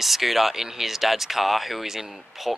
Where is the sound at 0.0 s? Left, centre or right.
Centre.